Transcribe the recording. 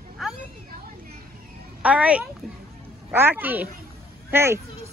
All right, Rocky. Hey.